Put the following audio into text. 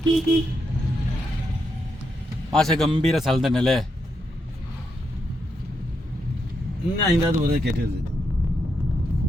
മാഷ ഗംഭീര സ്ഥലം തന്നെ അല്ലേ? ഇന്ന അതിന്റെ അകത്ത് വെറുതെ കയറ്റരുത്.